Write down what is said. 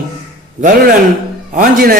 Garudan Anjaneyar.